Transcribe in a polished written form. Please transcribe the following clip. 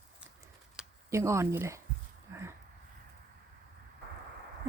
ยังอ่อนอยู่เลย